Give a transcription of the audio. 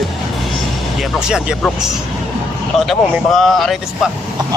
Jeprox yan, Jeprox. Oh, tamo, may mga aretes pa.